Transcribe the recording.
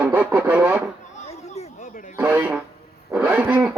দক্ষ খেলোয়াড়, রাইজিং।